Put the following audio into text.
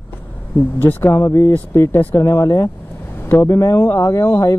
जिसका हम अभी स्पीड टेस्ट करने वाले हैं। तो अभी मैं आ गया हूँ हाईवे।